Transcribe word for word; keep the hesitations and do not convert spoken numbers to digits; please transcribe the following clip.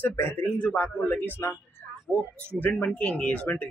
सबसे बेहतरीन जो बात मोला लगिस ना, वो स्टूडेंट मन के एंगेजमेंट।